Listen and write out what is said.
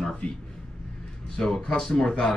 Our feet. So a custom orthotic.